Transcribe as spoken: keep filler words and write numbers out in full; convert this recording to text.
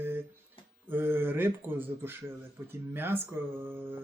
Е, Рибку затушили, потім м'яско.